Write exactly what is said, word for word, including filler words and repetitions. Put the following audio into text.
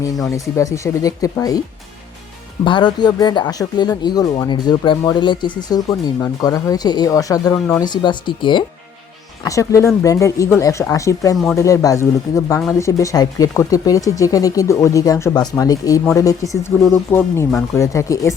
Non AC bus হিসেবে দেখতে পাই। ভারতীয় brand Ashok Leyland eagle one eight zero prime মডেলের চেসিসের উপর নির্মাণ করা হয়েছে এই অসাধারণ নন এসি বাসটিকে। অশোক লেল্যান্ড ব্র্যান্ডের ইগল একশো আশি প্রাইম মডেলের বাসগুলো কিন্তু বাংলাদেশে বেশ হাইপ ক্রিয়েট করতে পেরেছে, যেখানে কিন্তু অধিকাংশ বাস মালিক এই মডেলের চেসিসগুলোর উপর নির্মাণ করে থাকে।